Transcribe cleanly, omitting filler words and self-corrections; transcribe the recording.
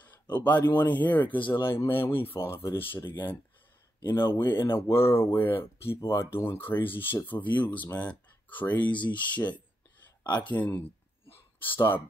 Nobody want to hear it because they're like, man, we ain't falling for this shit again. You know, we're in a world where people are doing crazy shit for views, man. Crazy shit. I can start